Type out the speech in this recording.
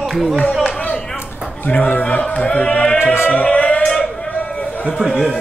Do you know their record, Tennessee? They're pretty good.